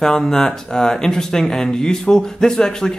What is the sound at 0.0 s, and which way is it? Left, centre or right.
Speech, centre.